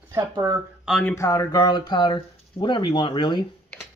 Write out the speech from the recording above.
Pepper, onion powder, garlic powder, whatever you want really.